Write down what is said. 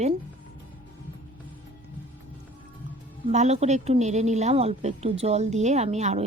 ভালো করে একটু নেড়ে নিলাম, অল্প একটু জল দিয়ে আমি আরও।